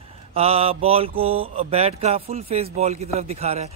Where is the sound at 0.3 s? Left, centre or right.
Right.